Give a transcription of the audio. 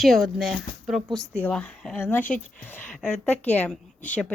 Ще одне пропустила. Значить, таке ще.